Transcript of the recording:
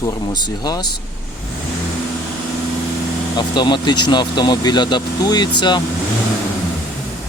Тормоз і газ. Автоматично автомобіль адаптується.